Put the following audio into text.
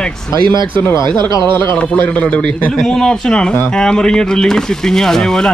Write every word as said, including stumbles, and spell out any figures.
High max. ഇത് നല്ല colour, നല്ല കളർഫുൾ ആയിട്ടുണ്ടല്ലോ, അടിപൊളി. ഇതിൽ മൂന്ന് ഓപ്ഷൻ ആണ്, hammering, drilling, chipping, അതേപോലെ.